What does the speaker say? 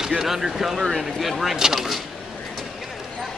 Good undercolor and a good ring color.